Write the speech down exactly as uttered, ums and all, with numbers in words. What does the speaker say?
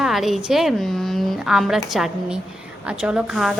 আর এই যে আমড়ার চাটনি। আর চলো খাওয়া।